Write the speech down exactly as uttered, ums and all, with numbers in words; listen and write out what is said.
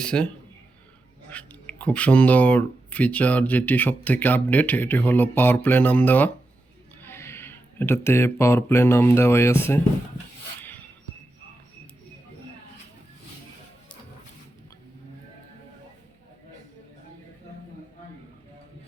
খুব সুন্দর ফিচার, যেটি সব থেকে আপডেট, এটি হলো পাওয়ার প্লে নাম দেওয়া। এটাতে পাওয়ার প্লে নাম দেওয়াই আছে।